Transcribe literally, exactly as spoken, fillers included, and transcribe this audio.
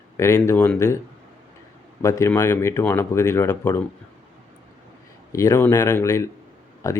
விரைந்து வந்து பத்திரமாக மீட்டு வனப்பகுதியில் விடப்படும். இரவு நேரங்களில்.